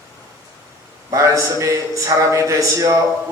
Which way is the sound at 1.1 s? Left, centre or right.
Right.